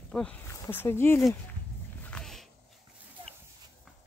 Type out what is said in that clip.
Посадили.